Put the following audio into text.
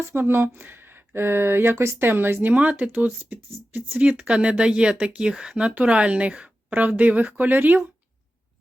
Пасмурно, якось темно знімати. Тут підсвітка не дає таких натуральних правдивих кольорів.